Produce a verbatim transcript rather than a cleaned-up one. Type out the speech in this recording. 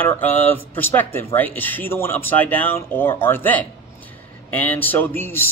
Of perspective, right? Is she the one upside down or are they? And so these